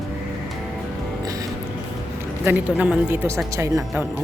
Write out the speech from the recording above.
Ganito naman dito sa Chinatown, oh.